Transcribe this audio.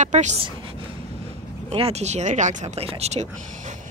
Peppers. I gotta teach the other dogs how to play fetch too.